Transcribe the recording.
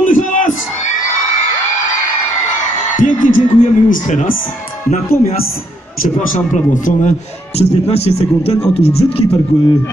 Hałas! Pięknie dziękujemy już teraz. Natomiast, przepraszam prawą stronę, przez 15 sekund ten otóż brzydki.